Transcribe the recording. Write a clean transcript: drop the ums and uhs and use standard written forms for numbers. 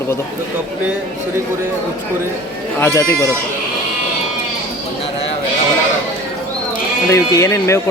ಇದು ಕಪ್ಲಿ, ಸಿರಿಕುರಿ, ಉಚ್ಕುರಿ. ಆ ಜಾತಿಗೆ ಬರುತ್ತೆ. ಅಂದರೆ ಇವಕ್ಕೆ ಏನೇನು ಮೇವು?